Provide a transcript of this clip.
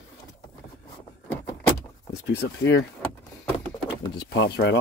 This piece up here, it just pops right off.